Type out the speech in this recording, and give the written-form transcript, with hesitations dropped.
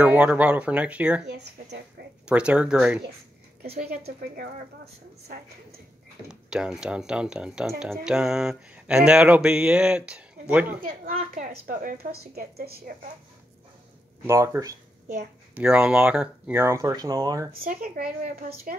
Water bottle for next year? Yes, for third grade. For third grade. Yes, because we get to bring our water bottles inside in third grade. Dun, dun, dun, dun, dun, dun, dun. And that'll be it. And then we'll get lockers, but we were supposed to get this year, but... Lockers? Yeah. Your own locker? Your own personal locker? Second grade, we were supposed to get